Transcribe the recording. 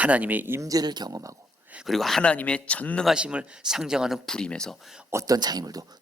하나님의 임재를 경험하고 그리고 하나님의 전능하심을 상징하는 불임에서 어떤 장애물도